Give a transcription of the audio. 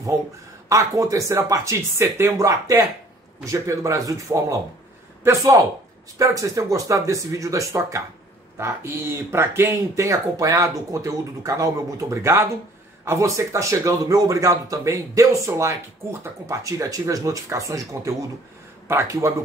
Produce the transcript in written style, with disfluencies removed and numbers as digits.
Vão acontecer a partir de setembro até o GP do Brasil de Fórmula 1. Pessoal, espero que vocês tenham gostado desse vídeo da Stock Car, tá? E para quem tem acompanhado o conteúdo do canal, meu muito obrigado. A você que está chegando, meu obrigado também. Dê o seu like, curta, compartilhe, ative as notificações de conteúdo para que o